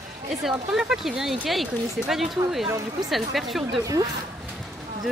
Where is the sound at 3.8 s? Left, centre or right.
Right.